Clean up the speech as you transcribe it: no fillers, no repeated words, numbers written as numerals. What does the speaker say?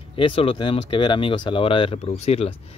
Eso lo tenemos que ver, amigos, a la hora de reproducirlas.